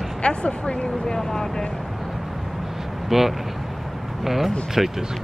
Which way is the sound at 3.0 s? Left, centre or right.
Centre.